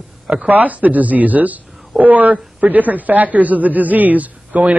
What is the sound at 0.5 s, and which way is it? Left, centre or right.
A man's voice, right.